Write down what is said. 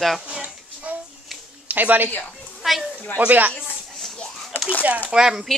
Though. Hey, buddy. Hi. What we got? Yeah. A pizza. We're having pizza.